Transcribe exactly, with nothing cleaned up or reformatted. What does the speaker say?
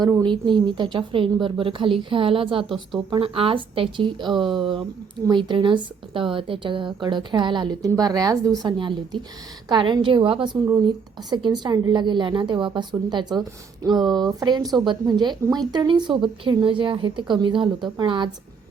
रोनित नेहमी त्याच्या फ्रेंडबरोबर खाली खेळायला जात असतो, पण आज त्याची मैत्रीणच त्याच्याकडं खेळायला आली होती आणि बऱ्याच दिवसांनी आली होती. कारण जेव्हापासून रोनित सेकंड स्टँडर्डला गेला ना, तेव्हापासून त्याचं फ्रेंडसोबत म्हणजे मैत्रिणीसोबत खेळणं जे आहे ते कमी झालं होतं. पण आज.